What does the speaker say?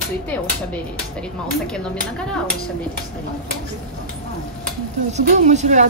ついておしゃべりしたり、まあ、お酒飲みながらおしゃべりしたりとかしてます。すごい面白い。